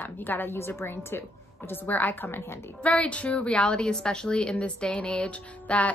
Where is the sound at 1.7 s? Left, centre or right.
Left.